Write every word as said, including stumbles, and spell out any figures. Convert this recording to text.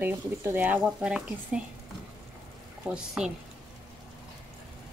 Un poquito de agua para que se cocine.